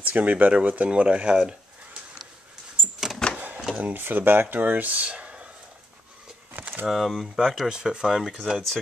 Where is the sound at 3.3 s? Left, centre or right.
Right.